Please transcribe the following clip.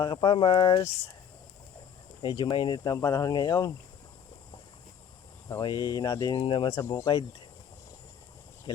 Mga ka-farmers, medyo mainit na ang panahon ngayon. Ako'y nadin naman sa bukid.